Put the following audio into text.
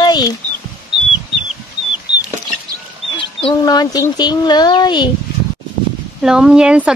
ย ง่วงนอนจริงๆเลย ลมเย็นสด